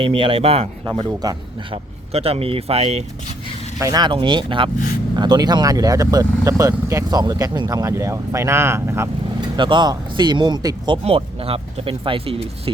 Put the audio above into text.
มีอะไรบ้างเรามาดูกันนะครับ ก็จะมีไฟ หน้าตรงนี้นะครับตัวนี้ทำงานอยู่แล้วจะเปิดแก๊ก2หรือแก๊ก1ทำงานอยู่แล้ว ไฟหน้านะครับ แล้วก็4มุมติดครบหมดนะครับ จะเป็นไฟสี